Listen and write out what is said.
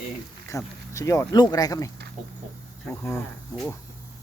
ครับสุดยอดลูกอะไรครับนี่ 66 โอ้โหโอ้โห